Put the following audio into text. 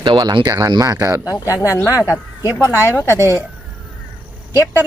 แต่ว่าหลังจากนั้นมากก็ หลังจากนั้นมาก็เก็บบ่หลายมันก็ได้ เก็บแต่